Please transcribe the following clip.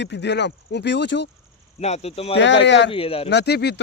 પીધેલો હું પીવું છું? ના, તું તો મારો ભાઈ ત્યારે યાર પીએ દારૂ. નથી પીતો.